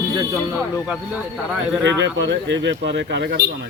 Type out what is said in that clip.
জন্য লোক আছিল তারা। এই ব্যাপারে কারে কারে জানাই?